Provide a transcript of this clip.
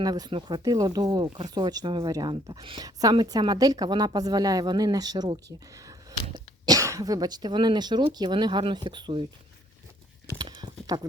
На весну хватило до кросовочного варіанту. Саме ця моделька, вона дозволяє, вони не широкі. Вибачте, вони не широкі, вони гарно фіксують. Так.